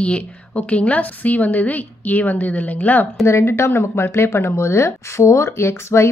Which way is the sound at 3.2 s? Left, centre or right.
Left.